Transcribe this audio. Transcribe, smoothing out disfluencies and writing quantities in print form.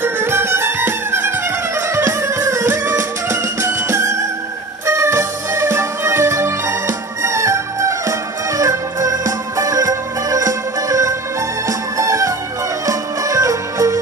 (no speech)